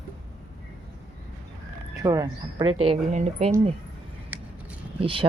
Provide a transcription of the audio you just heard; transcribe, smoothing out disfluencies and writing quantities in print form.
చూడండి, అప్పుడే టేబుల్ నిండిపోయింది. ఈ.